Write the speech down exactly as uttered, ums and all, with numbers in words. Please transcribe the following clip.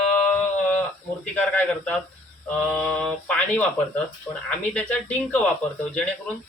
मूर्तिकार काय करतात, अं, पाणी वापरतात, पण आम्ही त्याच्यात डिंक वापरतो, जेणेकरून.